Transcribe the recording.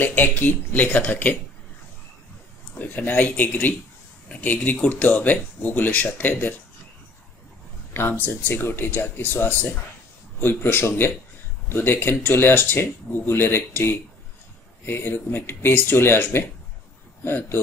একই লেখা থাকে। এখানে I agree, agree করতে হবে গুগলের সাথে, এদের terms and security যা কিছু আছে ওই প্রসঙ্গে। তো দেখেন চলে আসছে গুগলের একটি এরকম একটি পেজ চলে আসবে। হ্যাঁ, তো।